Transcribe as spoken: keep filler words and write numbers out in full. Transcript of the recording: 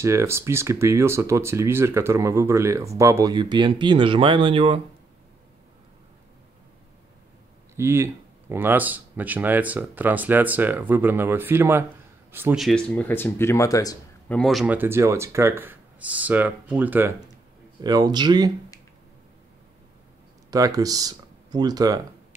В списке появился тот телевизор, который мы выбрали в Bubble U P N P. Нажимаем на него. И у нас начинается трансляция выбранного фильма. В случае, если мы хотим перемотать, мы можем это делать как с пульта L G, так и с пульта.